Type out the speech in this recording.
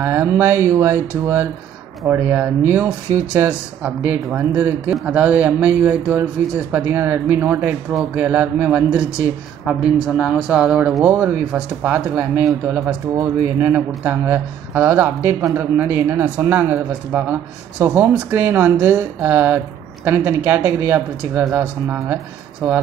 MIUI 12 உடைய new features update வந்திருக்கு. அதாவது MIUI 12 features பார்த்தீங்கன்னா Redmi Note 8 Proக்கு எல்லாருக்குமே வந்துருச்சு அப்படின்னு சொன்னாங்க. ஸோ அதோட ஓவர்வியூ ஃபஸ்ட்டு பார்த்துக்கலாம். MIUI 12 first overview என்னென்ன கொடுத்தாங்க, அதாவது அப்டேட் பண்ணுறதுக்கு முன்னாடி என்னென்ன சொன்னாங்க அதை ஃபஸ்ட்டு பார்க்கலாம். So home screen வந்து தனித்தனி கேட்டகரியாக பிரிச்சுக்கிறதா சொன்னாங்க. ஸோ.